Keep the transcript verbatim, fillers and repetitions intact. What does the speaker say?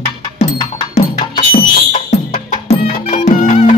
(no speech)